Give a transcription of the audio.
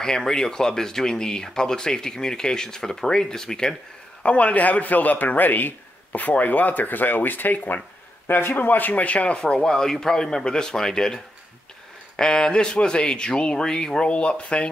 Ham Radio Club is doing the public safety communications for the parade this weekend. I wanted to have it filled up and ready before I go out there because I always take one. Now, if you've been watching my channel for a while, you probably remember this one I did. And this was a jewelry roll-up thing.